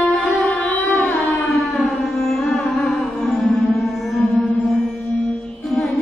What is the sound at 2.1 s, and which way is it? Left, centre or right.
Music, centre.